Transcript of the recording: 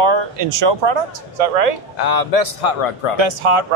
In show product, is that right? Best hot rod product. Best hot